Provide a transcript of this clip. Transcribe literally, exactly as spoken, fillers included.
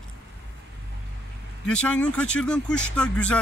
Geçen gün kaçırdığım kuş da güzel.